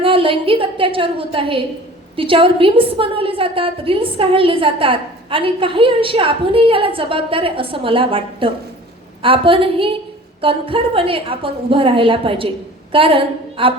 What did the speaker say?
लैंगिक अत्याचार होत आहे, तिच्यावर मीम्स बनवले जातात, रील्स काढले जातात आणि काही अंशी आपणही याला जबाबदार आहे असं मला वाटतं. आपणही कणखरपणे आपण उभं राहायला पाहिजे, कारण.